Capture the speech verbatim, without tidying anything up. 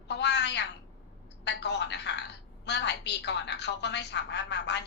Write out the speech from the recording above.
เพราะว่าอย่างแต่ก่อนนะคะเมื่อหลายปีก่อนอ่ะเขาก็ไม่สามารถมาบ้าน